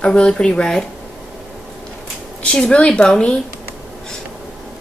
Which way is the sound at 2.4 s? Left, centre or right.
Centre.